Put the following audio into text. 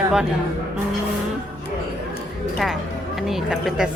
บ่นี่ ค่ะ อันนี้ก็เป็นแต่